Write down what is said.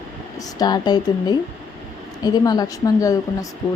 Start అవుతుంది. ఇది మా లక్ష్మణ్ చదువుకున్న స్కూల్.